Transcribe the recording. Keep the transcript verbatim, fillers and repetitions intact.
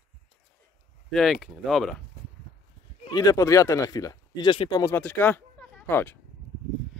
Pięknie, dobra. Idę pod wiatę na chwilę. Idziesz mi pomóc, Matyśka? Chodź.